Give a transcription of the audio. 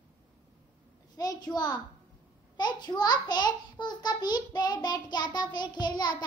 फिर चूहा फिर उसका पीठ पे बैठ गया था, फिर खेल रहा था।